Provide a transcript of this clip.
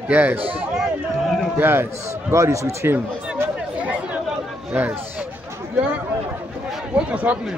Yes, God is with him. Yes. Yeah, what is happening?